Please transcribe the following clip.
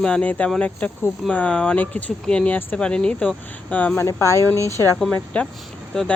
মানে তেমন একটা খুব অনেক কিছু নিয়ে আসতে পারেনি, তো মানে পাইও নি সেরকম একটা। তো।